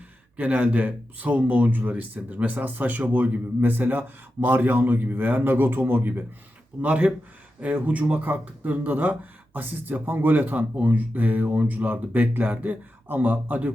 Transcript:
Genelde savunma oyuncuları istenir. Mesela Sacha Boey gibi, mesela Mariano gibi veya Nagatomo gibi. Bunlar hep hücuma kalktıklarında da asist yapan, gol atan oyunculardı, beklerdi. Ama.